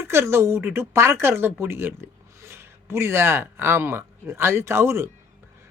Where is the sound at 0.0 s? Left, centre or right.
Right.